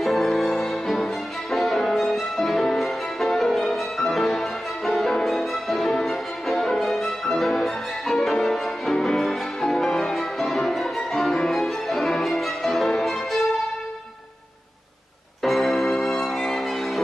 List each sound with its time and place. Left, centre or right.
0.0 s music: centre
15.4 s music: centre